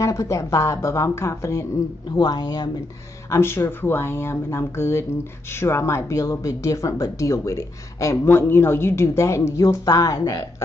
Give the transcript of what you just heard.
Kind of put that vibe of I'm confident in who I am and I'm sure of who I am and I'm good and sure I might be a little bit different, but deal with it. And when you do that, and you'll find that.